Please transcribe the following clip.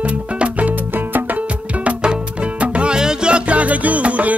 Ma e jokkaka juuɗe.